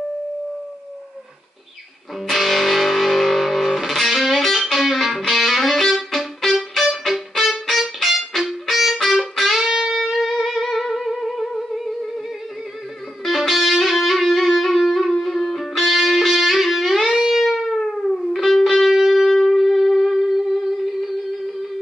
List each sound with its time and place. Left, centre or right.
2.2 s music: centre
13.2 s music: centre
17.1 s music: centre
17.4 s music: centre